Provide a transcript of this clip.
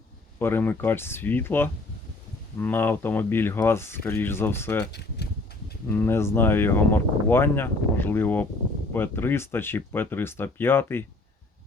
Перемикач світла на автомобіль ГАЗ, скоріш за все. Не знаю його маркування, можливо, P300 чи P305.